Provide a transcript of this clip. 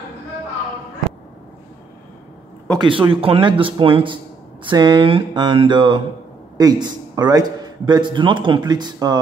Okay, so you connect this point 10 and 8, all right, but do not complete